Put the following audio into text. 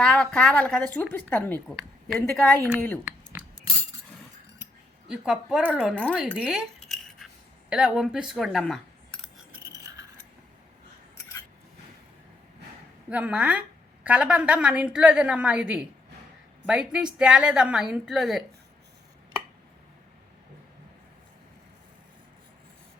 కావాలి కదా, చూపిస్తాను మీకు ఎందుకా ఈ నీళ్ళు. ఈ కొబ్బరిలోను ఇది ఇలా వంపించుకోండి అమ్మా. అమ్మా కలబంద మన ఇంట్లోదేనమ్మా, ఇది బయట నుంచి తేలేదమ్మా, ఇంట్లోదే.